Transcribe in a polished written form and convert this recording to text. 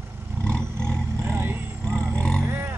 Pera aí, mano.